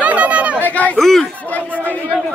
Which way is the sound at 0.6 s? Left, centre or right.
Left.